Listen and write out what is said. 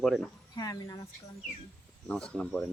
পড়েন? হ্যাঁ, আমি নামাজ কালাম পড়ি। নামাজ কালাম পড়েন।